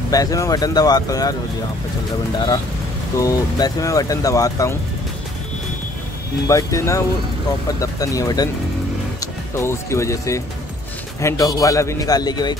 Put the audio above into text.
वैसे मैं बटन दबाता हूँ यार, यहाँ पर चल रहा है भंडारा, तो वैसे मैं बटन दबाता हूँ बट ना वो प्रॉपर दबता नहीं है बटन, तो उसकी वजह से हैंडटॉक वाला भी निकाल लेके भाई।